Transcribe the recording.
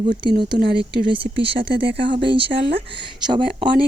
পরবর্তী নতুন আরেকটি রেসিপির সাথে দেখা হবে ইনশাআল্লাহ। সবাই অনেক।